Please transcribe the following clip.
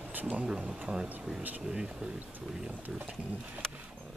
2 under on the par threes today, 33 and 13. Par.